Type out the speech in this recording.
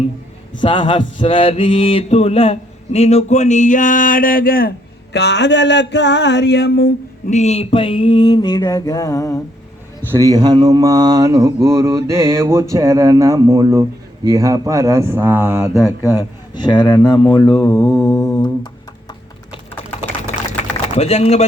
సహస్రరీతుల నిను కొనియాడగా కాగల కార్యము నీపై నిడగా శ్రీ హనుమాను గురుదేవు చరణములు ఇహ పర సాధక శరణములు. బజంగ.